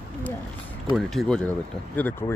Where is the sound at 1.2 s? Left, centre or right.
Centre.